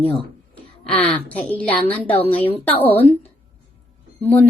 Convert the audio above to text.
Kailangan daw ngayong taon mo.